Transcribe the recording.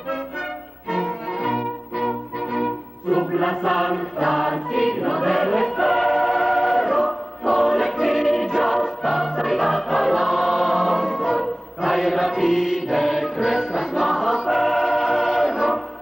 Sub la sankta signo de l' espero kolektiĝas pacaj batalantoj, kaj rapide kreskas la afero.